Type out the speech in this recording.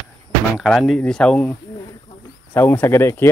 Mangkalan di saung, saung sagede kieu.